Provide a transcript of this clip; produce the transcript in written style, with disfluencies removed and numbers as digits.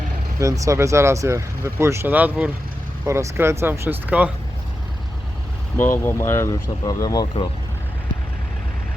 Więc sobie zaraz je wypuszczę na dwór, porozkręcam wszystko, bo mają już naprawdę mokro.